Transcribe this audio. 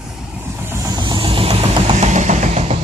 (no speech)